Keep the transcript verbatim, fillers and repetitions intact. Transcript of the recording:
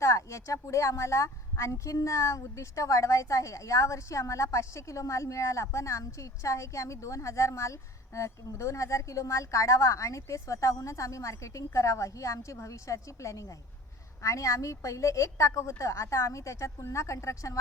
याच्या पुढे आम्हाला आणखीन अ, उद्दिष्ट वाढवायचं आहे. यावर्षी आम्हाला पाचशे किलो माल मिळाला, पण आमची इच्छा आहे की आम्ही दोन हजार माल अ, दोन हजार किलो माल काढावा आणि ते स्वतःहूनच आम्ही मार्केटिंग करावं. ही आमची भविष्याची प्लॅनिंग आहे. आणि आम्ही पहिले एक टाकं होतं, आता आम्ही त्याच्यात पुन्हा कंस्ट्रक्शन.